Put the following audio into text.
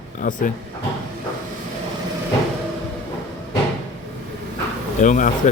আছে। এবং আজকে।